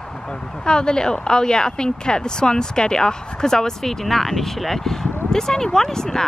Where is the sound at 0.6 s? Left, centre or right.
Left.